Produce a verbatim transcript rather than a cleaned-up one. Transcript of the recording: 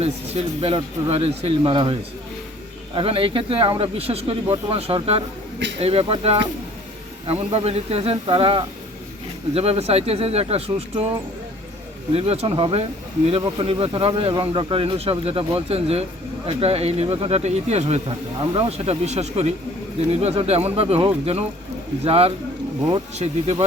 Seal ballot পেপারে seal মারা হয়েছে। এখন এই ক্ষেত্রে আমরা বিশ্বাস করি বর্তমান সরকার এই ব্যাপারটা এমনভাবে নিতেছেন, তারা যেভাবে চাইতেছে যে একটা সুষ্ঠু নির্বাচন হবে, নিরপেক্ষ নির্বাচন হবে এবং ডক্টর ইউনূস সাহেব যেটা বলছেন যে একটা এই নির্বাচনটা একটা ইতিহাস হয়ে থাকে, আমরাও সেটা বিশ্বাস করি যে নির্বাচনটা এমনভাবে হোক যেন যার ভোট সে দিতে পারে।